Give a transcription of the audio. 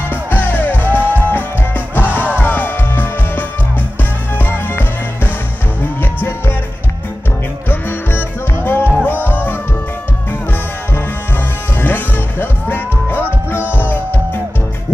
Un viatge llarg, hem caminat amb el cor. La nit, el fred, el plor.